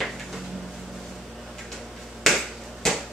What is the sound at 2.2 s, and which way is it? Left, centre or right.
Finger snapping, centre.